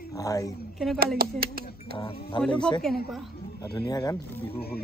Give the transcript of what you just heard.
High. কেনেকুৱা লাগিছে? ভাল লাগিছে। কেনেকুৱা? ধুনীয়া গান, বিহু।